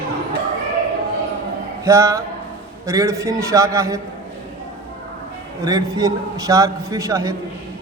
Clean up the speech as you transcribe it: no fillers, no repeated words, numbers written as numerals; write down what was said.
ह्या रेडफिन शार्क आहेत, रेडफिन shark fish आहेत.